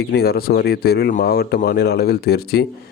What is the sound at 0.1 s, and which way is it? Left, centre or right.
Speech, left.